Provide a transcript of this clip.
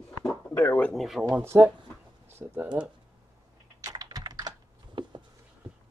Bear with me for one sec. Set that up.